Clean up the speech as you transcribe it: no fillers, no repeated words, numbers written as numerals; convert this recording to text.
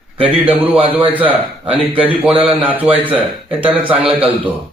कधी डमरू वाजवायचा आणि कधी कोणाला नाचवायचं हे त्यांना चांगलं कळतो.